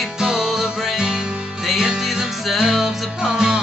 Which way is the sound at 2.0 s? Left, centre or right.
Centre.